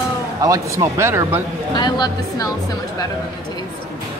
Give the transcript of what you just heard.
I like the smell better, but... I love the smell so much better than the taste.